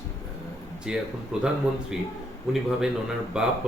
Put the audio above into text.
যে এখন প্রধানমন্ত্রী, উনি ভাবেন ওনার বাপ।